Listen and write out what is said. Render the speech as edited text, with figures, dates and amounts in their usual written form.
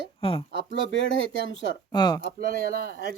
आपलं बेड आहे त्यानुसार आपल्याला याला.